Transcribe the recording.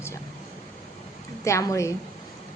त्यामुळे.